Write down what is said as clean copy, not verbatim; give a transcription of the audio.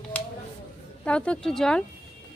তাও তো একটু জল।